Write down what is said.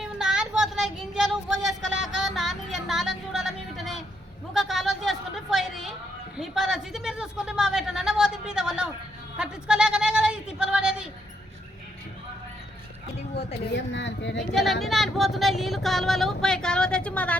మేము నానిపోతున్నాయి గింజలు, ఉపయోగ చేసుకోలేక నాని ఎన్నాళ్ళని చూడాలి మేము ఇటనే. ఇంకా కాలువలు చేసుకుంటే పోయిరి. మీ పరిస్థితి మీరు చూసుకుంటే మా వెటనన్నా పోతే బీద వల్ల కట్టించుకోలేకనే కదా ఈ తిప్పలు పడేది. గింజలన్నీ నానిపోతున్నాయి. నీళ్ళు కాలువలు పై కాలువ తెచ్చి మా.